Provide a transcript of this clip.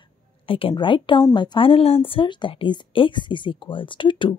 I can write down my final answer, that is x is equals to 2.